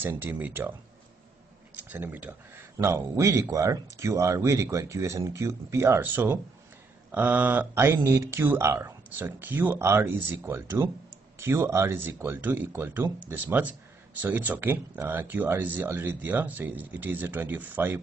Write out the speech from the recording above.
Centimeter. Now we require QR, we require QS and PR. So I need QR. So QR is equal to this much. So it's okay. QR is already there. So it is a 25.